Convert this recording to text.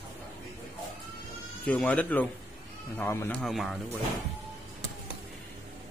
Chưa mở đít luôn. Điện thoại mình nó hơi mờ nữa quay.